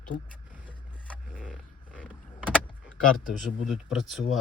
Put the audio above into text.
Карти вже будуть працювати.